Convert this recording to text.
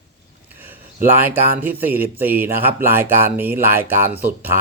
รายการที่ 44 นะครับ รายการนี้รายการสุดท้าย